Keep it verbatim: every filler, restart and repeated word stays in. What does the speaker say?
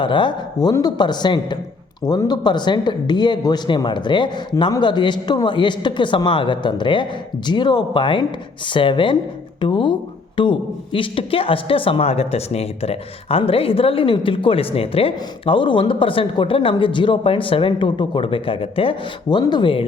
ಒಂದು ಪರ್ಸೆಂಟ್ ಒಂದು percent D A ಘೋಷಣೆ ಮಾಡಿದ್ರೆ ನಮ್ಗೆ ಅದು ಎಷ್ಟು ಎಷ್ಟಕ್ಕೆ ಸಮ ಆಗತ್ತಂದರೆ zero point seven two two ಇಷ್ಟಕ್ಕೆ ಅಷ್ಟೇ ಸಮ ಆಗುತ್ತೆ ಸ್ನೇಹಿತರೆ. ಅಂದರೆ ಇದರಲ್ಲಿ ನೀವು ತಿಳ್ಕೊಳ್ಳಿ ಸ್ನೇಹಿತರೆ, ಅವರು ಒಂದು ಪರ್ಸೆಂಟ್ ಕೊಟ್ಟರೆ ನಮಗೆ zero point seven two two ಕೊಡಬೇಕಾಗತ್ತೆ. ಒಂದು ವೇಳೆ.